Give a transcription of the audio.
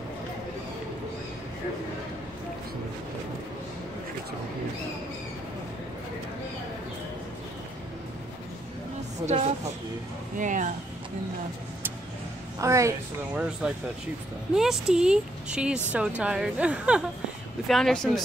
Oh, there's a puppy. Yeah. In the... All right. Okay, so then where's like the cheap stuff? Misty! She's so tired. We found her some.